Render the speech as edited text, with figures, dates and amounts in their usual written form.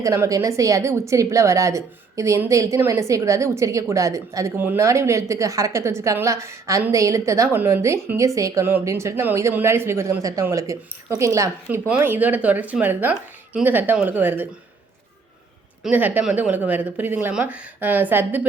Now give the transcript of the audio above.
நமக்கு என்ன செய்யாது, உச்சரிப்பில் வராது. இது எந்த எழுத்தையும் நம்ம என்ன செய்யக்கூடாது, உச்சரிக்கக்கூடாது. அதுக்கு முன்னாடி உள்ள எழுத்துக்கு ஹரக்கத்து வச்சுருக்காங்களா, அந்த எழுத்தை தான் கொண்டு வந்து இங்கே சேர்க்கணும் அப்படின்னு சொல்லிட்டு நம்ம இதை முன்னாடி சொல்லி கொடுத்துருக்கோம் சட்டம் உங்களுக்கு. ஓகேங்களா? இப்போ இதோட தொடர்ச்சி மாதிரி தான் இந்த சட்டம் உங்களுக்கு வருது. இந்த சட்டம் வந்து உங்களுக்கு வருது. புரியுதுங்களாம்மா? சத்து.